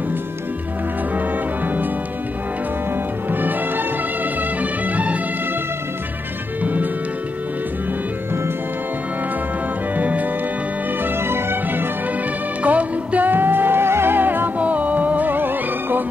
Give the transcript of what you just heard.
Con te, amor, con